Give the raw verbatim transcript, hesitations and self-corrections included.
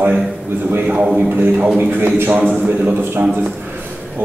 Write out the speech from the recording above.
With the way how we played, how we create chances, we had a lot of chances.